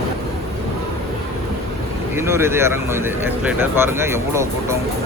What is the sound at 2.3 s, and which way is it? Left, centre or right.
Speech, centre.